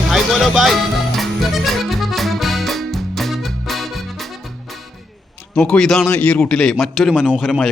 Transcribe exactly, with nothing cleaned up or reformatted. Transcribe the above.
Hi ബോലോ bye. നോക്കൂ, ഇതാണ് ഈ റൂട്ടിലെ മറ്റൊരു മനോഹരമായ.